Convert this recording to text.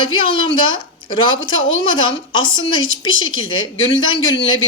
Kalbi anlamda rabıta olmadan aslında hiçbir şekilde gönülden gönüle bir